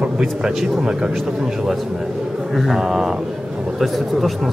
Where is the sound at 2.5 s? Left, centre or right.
Centre.